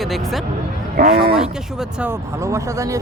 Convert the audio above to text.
দেখছেন সবাইকে শুভেচ্ছা ও ভালোবাসা জানিয়ে।